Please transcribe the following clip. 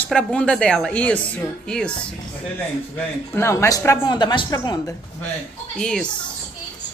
Pra bunda dela. Isso, isso. Excelente, vem. Não, mais pra bunda, mais pra bunda. Vem. Isso.